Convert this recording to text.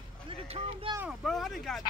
Nigga, calm down, bro. I done got.